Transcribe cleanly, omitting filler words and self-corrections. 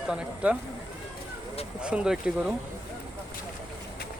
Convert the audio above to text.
অনেকটা খুব সুন্দর একটি গরু।